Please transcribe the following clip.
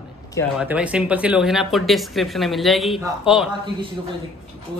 क्या बात है भाई, सिंपल सी लोकेशन आपको डिस्क्रिप्शन में मिल जाएगी। हाँ, और बाकी किसी को कोई।